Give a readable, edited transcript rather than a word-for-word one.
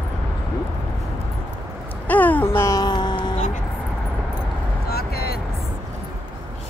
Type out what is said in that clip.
Oh, man. Dawkins. Dawkins.